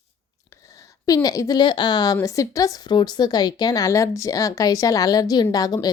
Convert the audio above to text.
പിന്നെ ഇതിൽ citrus fruits കഴിച്ചാൽ അലർജി ഉണ്ടാകും.